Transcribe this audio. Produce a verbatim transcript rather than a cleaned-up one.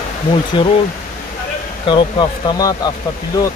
Мультируль, коробка автомат, автопилот.